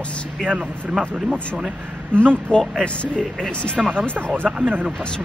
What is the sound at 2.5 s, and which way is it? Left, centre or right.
A man's voice, centre.